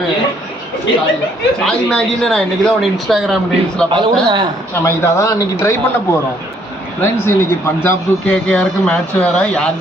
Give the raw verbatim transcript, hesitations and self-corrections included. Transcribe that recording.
சாய் மேகின்னு நான் இன்னைக்கு தான் ஒன்று இன்ஸ்டாகிராம் ரீல்ஸில் பார்த்தேன். நம்ம இதை தான் இன்னைக்கு ட்ரை பண்ண போகிறோம். ஃப்ரெண்ட்ஸ், இன்னைக்கு பஞ்சாப் கேகேஆருக்கு மேட்ச் வேற. யார்?